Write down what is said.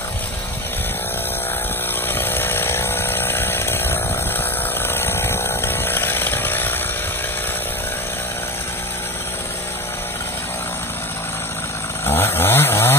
(no speech)